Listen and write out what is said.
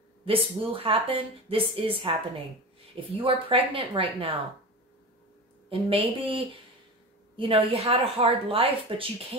This will happen. This is happening. If you are pregnant right now, and maybe, you know, you had a hard life, but you came